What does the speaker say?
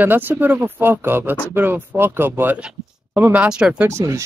And that's a bit of a fuck up. That's a bit of a fuck up, but I'm a master at fixing these.